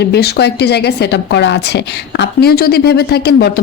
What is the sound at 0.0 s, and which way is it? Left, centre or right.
A woman's voice, left.